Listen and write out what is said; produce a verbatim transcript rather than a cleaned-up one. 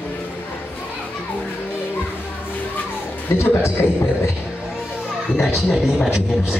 Nikiwa katika hii pembe, ninaachilia neema juu yenu.